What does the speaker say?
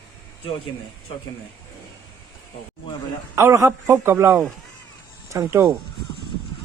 โจ้เข็มไหนชอบเข็มไหน บอกมั่วไปแล้ว เอาละครับพบกับเรา ช่างโจ้